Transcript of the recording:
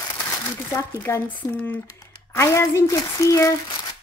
Wie gesagt, die ganzen Eier sind jetzt hier.